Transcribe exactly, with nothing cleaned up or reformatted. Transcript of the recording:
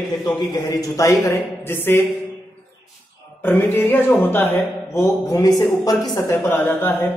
खेतों की गहरी जुताई करें, जिससे टर्मिटेरिया जो होता है वो भूमि से ऊपर की सतह पर आ जाता है।